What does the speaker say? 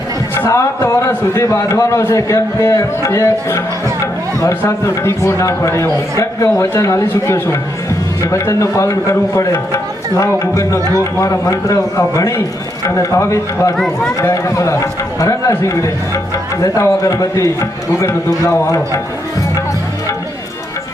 7 વર્ષ સુધી બાંધવાનો છે, કેમ કે એ વરસાદનો ટીપો ના પડે એવું. કેમ કે હું વચન આલી ચૂક્યો છું, એ વચનનું પાલન કરવું પડે. લાવો ગુગળનો ધૂપ, મારા મંત્ર આ ભણી અને તાવીજ બાંધું ગાયને પેલા હરણના શીંગડે. લેતા અગરબત્તી, ગુગળનો ધૂપ લાવો, હાલો.